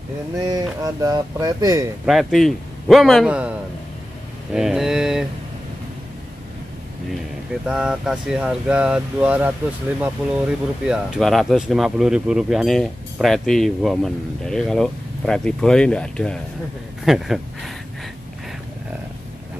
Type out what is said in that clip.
Ini ada Pretty. Pretty Woman. Ini kita kasih harga Rp250.000. Rp250.000 ini Pretty Woman. Jadi kalau Pretty Boy tidak ada.